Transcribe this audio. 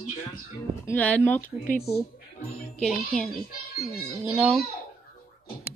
I had multiple people getting candy, you know?